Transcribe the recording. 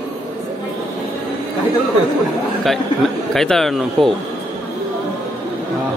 ಕೈತಾಳ ಪೋ.